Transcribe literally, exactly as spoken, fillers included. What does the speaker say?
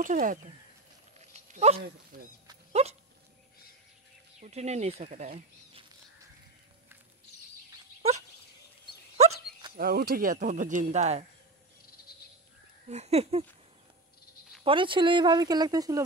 उठ रहा है तो उठ उठ, उठने नहीं सक रहा है। उठ उठ, उठ गया तो जिंदा है। পরে ছিল এইভাবে কে লাগতেছিল।